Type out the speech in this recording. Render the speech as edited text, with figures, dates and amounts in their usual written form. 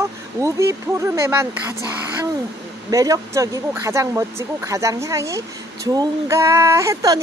우비포르메만 가장 매력적이고 가장 멋지고 가장 향이 좋은가 했더니.